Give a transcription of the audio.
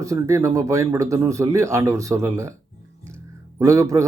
ஆப்பர்ச்சுனிட்டியை நம்ம பயன்படுத்தணும்னு சொல்லி ஆண்டவர் சொல்லலை. உலக.